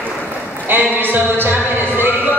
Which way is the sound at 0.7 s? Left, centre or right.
Right.